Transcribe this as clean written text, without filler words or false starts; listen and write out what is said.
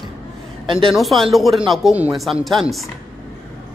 And then o swana le gore nako nngwe sometimes.